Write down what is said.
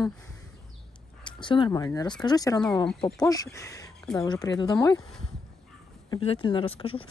Все нормально. Расскажу все равно вам попозже, когда уже приеду домой. Обязательно расскажу.